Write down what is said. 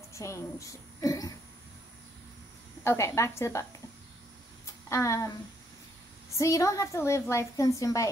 Change. Okay, back to the book. So you don't have to live life consumed by